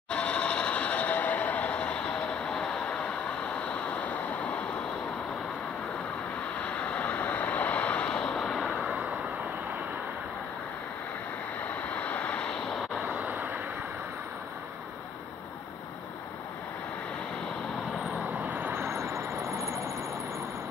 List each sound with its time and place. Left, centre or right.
0.1 s vehicle: centre
3.6 s waves: left
6.6 s vehicle: left
11.6 s vehicle: left
13.1 s vehicle: right
18.5 s vehicle: right